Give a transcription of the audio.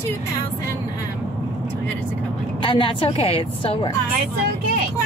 2000 Toyota Tacoma. And that's okay. It still works. It's okay.